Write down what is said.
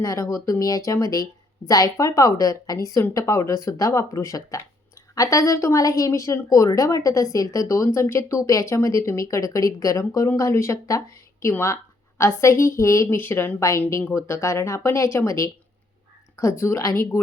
आहोत. तुम्ही याच्यामध्ये जायफळ पावडर आणि सुंठ पावडरसुद्धा वापरू शकता. आता जर तुम्हाला हे मिश्रण कोरडं वाटत असेल तर 2 चमचे तूप याच्यामध्ये तुम्ही कडकडीत गरम करून घालू शकता किंवा असंही हे मिश्रण बाइंडिंग होतं, कारण आपण याच्यामध्ये खजूर आणि गूळ.